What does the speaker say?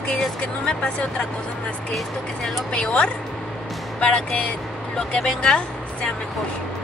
Que es que no me pase otra cosa más que esto, que sea lo peor, para que lo que venga sea mejor.